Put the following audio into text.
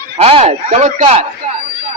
হ্যাঁ, চমৎকার।